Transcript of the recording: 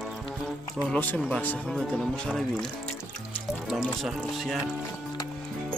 Con los envases donde tenemos alevines, vamos a rociar.